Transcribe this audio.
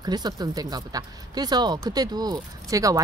그랬었던 때인가 보다. 그래서 그때도 제가.